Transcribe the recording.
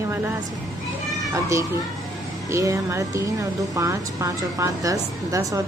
वाला हासिल। अब देखिए ये है हमारा 3 और 2 5, 5 और 5 10, 10 और।